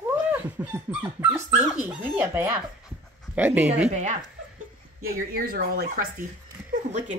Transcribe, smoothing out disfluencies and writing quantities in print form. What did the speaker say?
You're stinky. You need a bath. Hi, baby. You need another bath. Yeah, your ears are all crusty. Licking.